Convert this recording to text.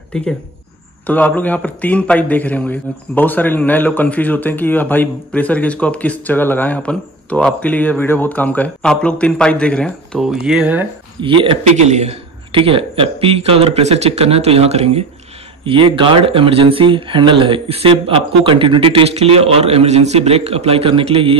ठीक है। तो आप लोग यहाँ पर तीन पाइप देख रहे होंगे। बहुत सारे नए लोग कंफ्यूज होते हैं कि भाई प्रेशर गेज को आप किस जगह लगाएं अपन, तो आपके लिए ये वीडियो बहुत काम का है। आप लोग तीन पाइप देख रहे हैं, तो ये है, ये एफपी के लिए है, ठीक है। एफपी का अगर प्रेशर चेक करना है तो यहाँ करेंगे। ये guard emergency handle है, इससे आपको कंटिन्यूटी टेस्ट के लिए और emergency brake apply करने के लिए ये।